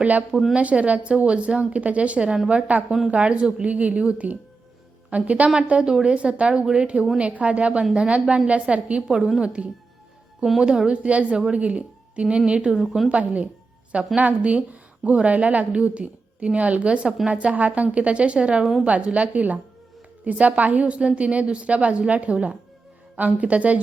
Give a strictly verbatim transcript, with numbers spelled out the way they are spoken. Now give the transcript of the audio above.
आपल्या पूर्ण शरीराचं ओझं अंकिताच्या शरीरावर टाकून गाढ झोपली गेली होती. अंकिता मात्र डोळे सताळ उघडे ठेवून एखाद्या बंधनात बांधल्यासारखी पडून होती. कुमुद हळूच तिच्या जवळ गेली. तिने नीट निरखून पाहिले. सपना अगदी घोरायला लागली होती. तिने अलगद सपनाचा हात अंकिताच्या शरीरावरून बाजूला केला. तिचा पायही उचलून तिने दुसऱ्या बाजूला ठेवला. अंकिताचा.